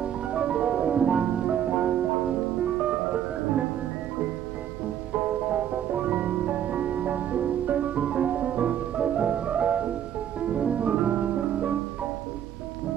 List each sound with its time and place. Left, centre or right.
0.0 s music: right
5.1 s music: right